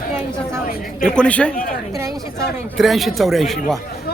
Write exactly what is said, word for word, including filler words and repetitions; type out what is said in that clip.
एकोणीसशे त्र्याऐंशी चौऱ्याऐंशी. वा.